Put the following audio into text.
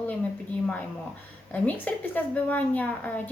Коли ми підіймаємо міксер після збивання.